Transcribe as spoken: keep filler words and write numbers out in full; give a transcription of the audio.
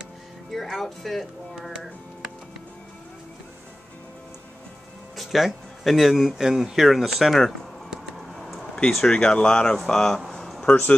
your outfit or... Okay, and then and here in the center piece here, you got a lot of uh, purses.